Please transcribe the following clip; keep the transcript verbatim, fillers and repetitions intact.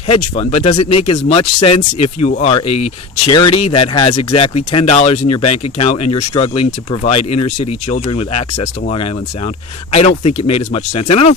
Hedge fund, but does it make as much sense if you are a charity that has exactly ten dollars in your bank account and you're struggling to provide inner city children with access to Long Island Sound? I don't think it made as much sense. And I don't